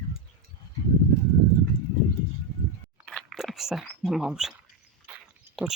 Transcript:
Так, все, нема вже. Точно.